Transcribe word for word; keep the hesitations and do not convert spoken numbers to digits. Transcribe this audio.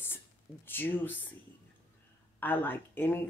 Juicy. I like any.